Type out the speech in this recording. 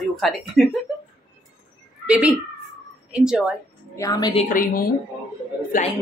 हूँ खाने। Baby enjoy. यहाँ मैं देख रही हूँ फ्लाइंग।